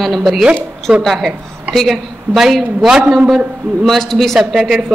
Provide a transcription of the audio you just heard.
Number ये छोटा है, ठीक है। By what number must be subtracted.